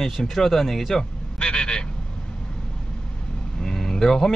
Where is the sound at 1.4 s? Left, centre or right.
Left.